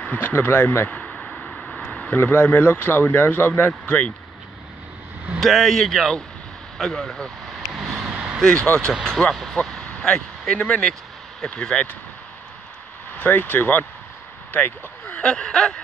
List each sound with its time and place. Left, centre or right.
0.0 s a sound: left
0.3 s speech: left
1.1 s a sound: centre
2.1 s speech: centre
5.4 s speech: centre
8.0 s vehicle: centre
8.4 s speech: centre
13.2 s speech: left